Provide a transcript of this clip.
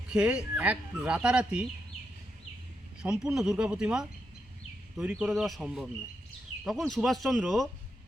এক রাতারাতি সম্পূর্ণ দুর্গা প্রতিমা তৈরি করে দেওয়া সম্ভব নয়। তখন সুভাষচন্দ্র